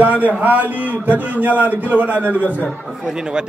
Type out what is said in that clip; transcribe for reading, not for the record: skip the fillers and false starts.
Dande haali dañi ñalande gila waɗani anniversaire. O fotino wadde.